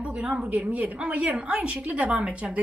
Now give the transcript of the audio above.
Bugün hamburgerimi yedim ama yarın aynı şekilde devam edeceğim.